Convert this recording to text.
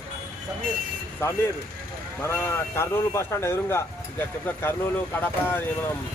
సమీర్. మన Kurnool bus stand ఎదురుగా, ఇక చెప్తా కర్నూలు కడప మనం.